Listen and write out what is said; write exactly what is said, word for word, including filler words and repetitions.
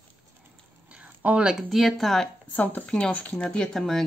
Olek dieta, są to pieniążki na dietę mojego.